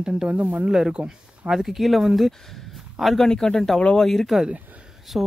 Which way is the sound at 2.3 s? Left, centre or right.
Centre.